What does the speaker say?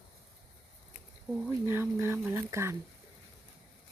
โอ้ย งามงามอลังการ